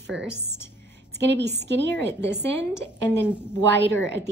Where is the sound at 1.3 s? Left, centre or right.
Right.